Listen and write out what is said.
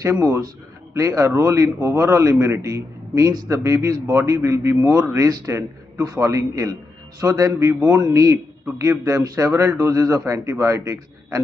HMOs play a role in overall immunity means the baby's body will be more resistant to falling ill. So then we won't need to give them several doses of antibiotics and